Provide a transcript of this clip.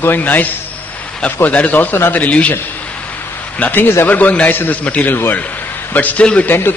Going nice. Of course, that is also another illusion. Nothing is ever going nice in this material world. But still we tend to